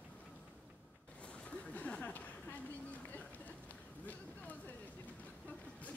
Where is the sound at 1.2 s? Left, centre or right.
Centre.